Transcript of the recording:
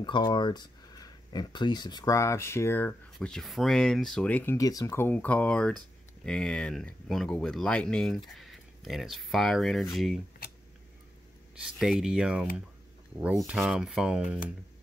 Cards. And please subscribe, share with your friends so they can get some code cards. And I'm gonna go with Lightning, and it's Fire Energy, Stadium, Rotom Phone,